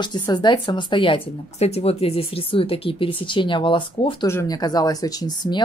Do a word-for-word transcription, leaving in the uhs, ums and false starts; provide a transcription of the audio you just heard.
Можете создать самостоятельно. Кстати, вот я здесь рисую такие пересечения волосков, тоже мне казалось очень смело.